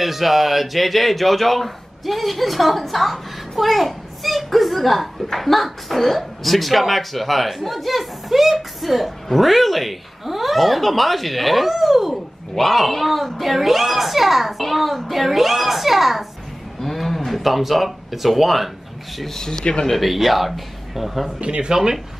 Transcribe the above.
Is JJ, Jojo? JJ ジョンさん、これ6がマックス？ 6がマックス、はい。もうじゃあ6。 Really? ほんとマジで？ Wow. もう delicious! もう delicious! Thumbs up. It's a 1. She's giving it a yuck. Can you film me?